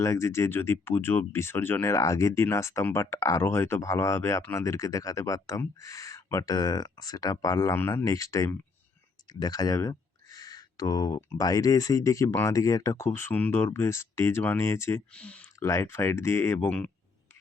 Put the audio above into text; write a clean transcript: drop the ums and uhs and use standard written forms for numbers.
লাগছে যে যদি পুজো বিসর্জনের আগের দিন আসতাম, বাট আরও হয়তো ভালোভাবে আপনাদেরকে দেখাতে পারতাম, বাট সেটা পারলাম না। নেক্সট টাইম দেখা যাবে। তো বাইরে এসেই দেখি বাঁ দিকে একটা খুব সুন্দর বেশ স্টেজ বানিয়েছে লাইট ফাইট দিয়ে এবং।